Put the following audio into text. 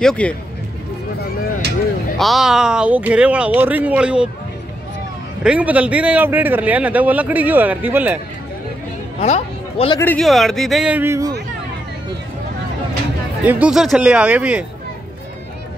ये क्या? हाँ वो घेरे वाला, वो रिंग वाली, वो रिंग बदलती नहीं, अपडेट कर लिया ना। तो वो लकड़ी की होया करती बोले, है ना, वो लकड़ी की होया करती थी। ये भी एक दूसरे छल्ले आ गए भी है।